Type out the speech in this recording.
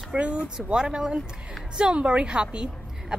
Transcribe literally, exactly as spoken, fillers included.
Fruits, watermelon. So I'm very happy.